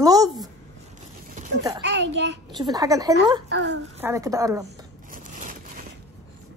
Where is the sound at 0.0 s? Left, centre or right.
Centre.